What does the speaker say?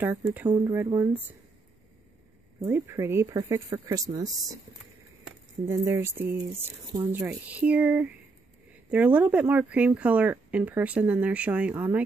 Darker toned red ones. Really pretty, perfect for Christmas. And then there's these ones right here. They're a little bit more cream color in person than they're showing on my